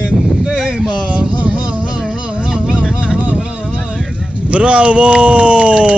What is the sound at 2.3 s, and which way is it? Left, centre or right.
Insect, right.